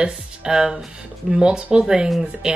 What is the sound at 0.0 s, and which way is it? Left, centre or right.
Speech, centre.